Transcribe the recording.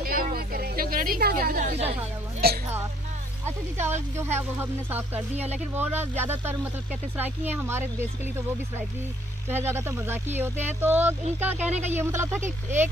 हाँ। अच्छा जी, चावल जो है वो हमने साफ़ कर दिए हैं, लेकिन वो ना ज़्यादातर मतलब कहते हैं सराइकी हैं हमारे, बेसिकली तो वो भी सराइकी जो है ज़्यादातर मजाकी होते हैं। तो इनका कहने का ये मतलब था कि एक।